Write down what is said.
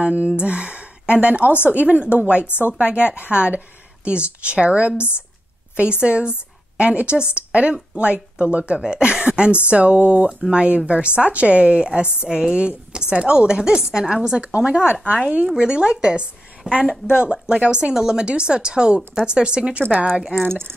And then also even the white silk baguette had these cherubs faces, and it just, I didn't like the look of it. And so my Versace SA said, oh, they have this. And I was like, oh my God, I really like this. And the, like I was saying, the La Medusa tote, that's their signature bag. And